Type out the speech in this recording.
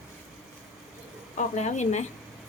ออกแล้วเห็นไหม